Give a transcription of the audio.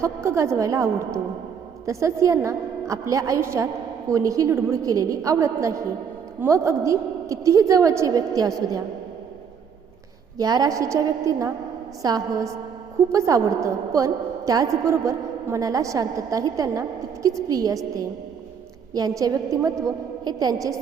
हक्क गाजवायला आवडतो. तसंच यांना आपल्या आयुष्यात कोणीही लुडबुड केलेली आवडत नाही, मग अगदी कितीही जवळची व्यक्ती असू द्या. या राशीच्या व्यक्तींना साहस खूपच आवडतं, पण त्याचबरोबर मनाला शांतताही त्यांना तितकीच प्रिय असते. यांचे व्यक्तिमत्व हे त्यांचे.